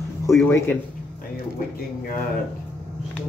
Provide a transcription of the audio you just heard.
Who you waking? I am waking.